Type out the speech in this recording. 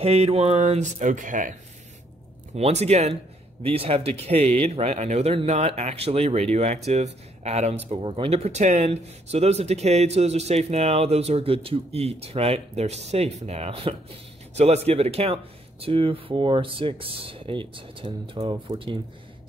Decayed ones, okay. Once again, these have decayed, right? I know they're not actually radioactive atoms, but we're going to pretend. So those have decayed, so those are safe now. Those are good to eat, right? They're safe now. So let's give it a count. 2, 4, 6, 8, 10, 12, 14,